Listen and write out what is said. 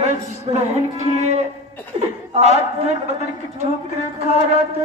मैं जिस बहन के लिए आज दर बदर की ठोकरें खा रहा था।